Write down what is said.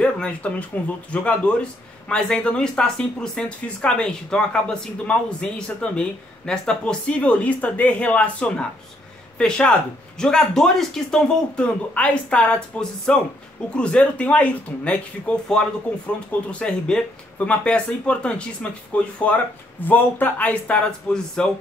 Né, juntamente com os outros jogadores, mas ainda não está 100% fisicamente, então acaba sendo uma ausência também nesta possível lista de relacionados. Fechado? Jogadores que estão voltando a estar à disposição, o Cruzeiro tem o Airton, né, que ficou fora do confronto contra o CRB, foi uma peça importantíssima que ficou de fora, volta a estar à disposição.